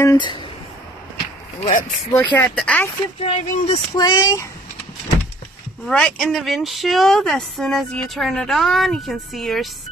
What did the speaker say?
And let's look at the active driving display. Right in the windshield, as soon as you turn it on, you can see your